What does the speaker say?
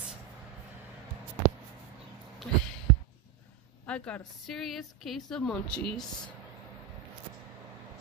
I got a serious case of munchies.